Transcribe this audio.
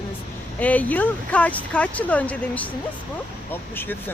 Yıl kaç yıl önce demiştiniz bu? 67 sene.